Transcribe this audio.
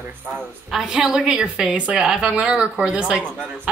I can't look at your face. Like, if I'm gonna record this, like,